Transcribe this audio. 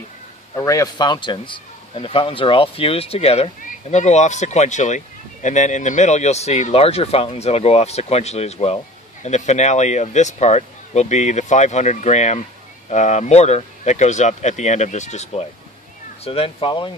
Array of fountains, and the fountains are all fused together, and they'll go off sequentially. And then in the middle, you'll see larger fountains that'll go off sequentially as well. And the finale of this part will be the 500 gram mortar that goes up at the end of this display. So then following